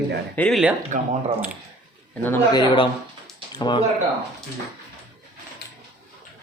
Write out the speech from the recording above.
എരിവില്ല. എന്നാ നമുക്ക് എരിവിടാം. Come on.